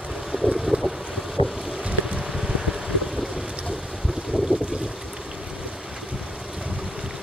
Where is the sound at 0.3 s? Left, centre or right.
Centre.